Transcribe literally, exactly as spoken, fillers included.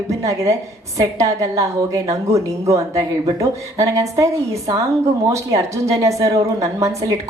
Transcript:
ವಿಭಿನ್ನ ಆಗಿದೆ. ಸೆಟ್ ಆಗಲ್ಲ ಹೋಗೆ ನಂಗೂ ನಿಂಗು ಅಂತ ಹೇಳ್ಬಿಟ್ಟು. ನನಗೆ ಅನಿಸ್ತಾ ಇದೆ, ಈ song mostly Arjun Janya sir ಅವರು ನನ್ನ ಮನಸ್ಸಲ್ಲಿ ಇಟ್ಕೊಂಡು.